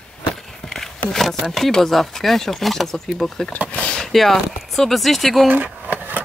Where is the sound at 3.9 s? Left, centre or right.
Centre.